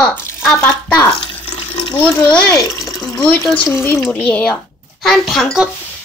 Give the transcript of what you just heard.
아, 맞다. 물도 준비물이에요. 한 반 컵.